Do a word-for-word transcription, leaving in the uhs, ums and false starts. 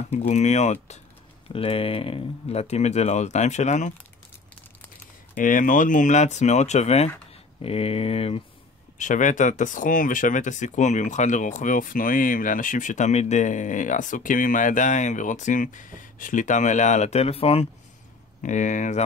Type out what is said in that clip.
גומיות להתאים את זה לאוזניים שלנו. מאוד מומלץ, מאוד שווה. שווה את הסכום ושווה את הסיכון, במיוחד לרוכבי אופנועים, לאנשים שתמיד עסוקים עם הידיים ורוצים שליטה מלאה על הטלפון. זה.